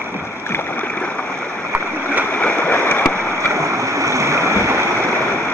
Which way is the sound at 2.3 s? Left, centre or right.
Left.